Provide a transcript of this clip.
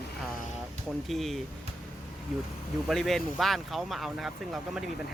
คนที่ อยู่บริเวณหมู่บ้านเขามาเอานะครับ ซึ่งเราก็ไม่ได้มีปัญหา